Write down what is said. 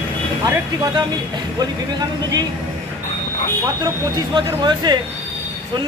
আরেকটি কথা আমি বলি, বিবেকানন্দজি মাত্র 25 বছর বয়সে।